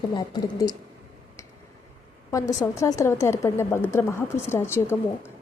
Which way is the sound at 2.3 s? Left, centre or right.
Centre.